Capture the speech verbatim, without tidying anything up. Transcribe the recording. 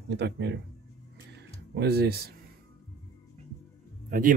Не так меряю. Вот здесь. Один.